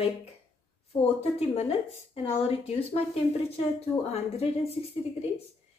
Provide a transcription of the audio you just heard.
Bake for 30 minutes, and I'll reduce my temperature to 160 degrees.